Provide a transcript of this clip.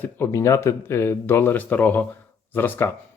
Обміняти долари старого зразка.